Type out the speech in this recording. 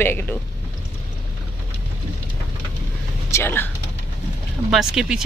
Bag लो। चलो बस के पीछे।